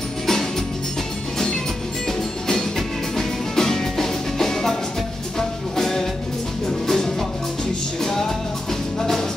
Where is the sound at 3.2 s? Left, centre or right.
Centre.